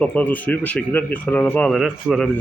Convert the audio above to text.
Topladığı suyu bu şekilde bir kanala bağlayarak kullanabilirsiniz.